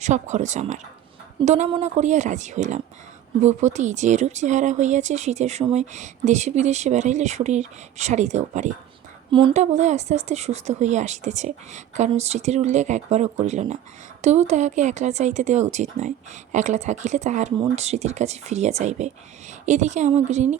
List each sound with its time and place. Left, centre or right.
0.0 s speech: right